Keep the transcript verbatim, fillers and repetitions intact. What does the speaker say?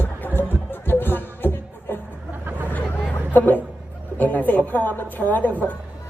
จะทันไหมเนี่ยกูเนี่ย ทำไม ไอ้นั่นเขา เสพามันช้าจังวะ